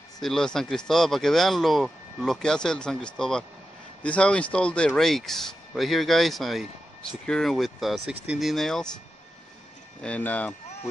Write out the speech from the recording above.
Sí, lo de San Cristóbal, para que vean lo que hace el San Cristóbal. This is how I install the rakes. Right here, guys, I secure it with 16D nails. And